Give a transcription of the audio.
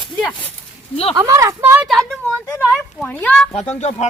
લે. લો. અમારા હાથમાં આવે ચાંદનું મોનતે લાય પોણિયા. પતંગ ચો.